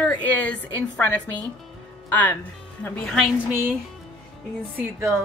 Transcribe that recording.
Is in front of me. Behind me, you can see the